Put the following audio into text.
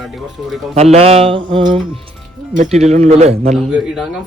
കുറച്ചും കൂടി നല്ല മെറ്റീരിയൽ ഉണ്ടല്ലോ അല്ലേ? നല്ല ഇടാൻ.